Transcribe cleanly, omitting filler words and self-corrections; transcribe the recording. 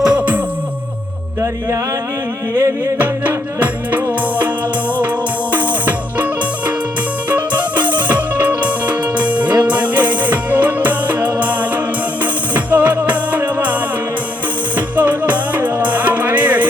દરિયાની દેવી તન દરિયો વાલો. હે મને સિકોતર વાલી, સિકોતર વાલી, સિકોતર વાલી. મારી.